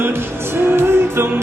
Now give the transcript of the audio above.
สวยตรง